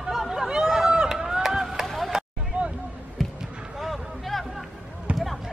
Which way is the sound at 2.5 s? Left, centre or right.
Right.